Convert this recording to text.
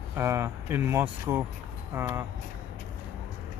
In Moscow.